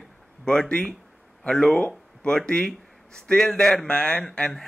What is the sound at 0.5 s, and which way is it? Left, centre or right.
Speech, centre.